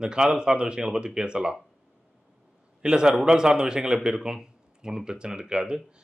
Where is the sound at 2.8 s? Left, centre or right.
Centre.